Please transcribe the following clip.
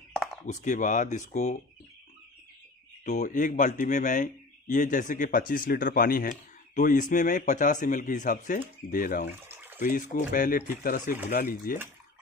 उसके बाद इसको तो एक बाल्टी में मैं ये जैसे कि 25 लीटर पानी है तो इसमें मैं 50 ml के हिसाब से दे रहा हूँ। तो इसको पहले ठीक तरह से घुला लीजिए।